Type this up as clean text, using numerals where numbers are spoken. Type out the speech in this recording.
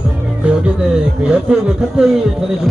여기는 그 옆 테이블 칵테일 전해주고.